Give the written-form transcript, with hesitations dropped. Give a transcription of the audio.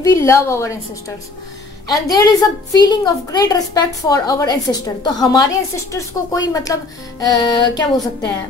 We love our ancestors and there is a feeling of great respect for our ancestor. तो हमारे ancestors को कोई मतलब क्या बोल सकते हैं?